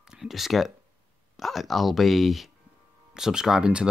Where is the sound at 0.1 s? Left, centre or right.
Centre.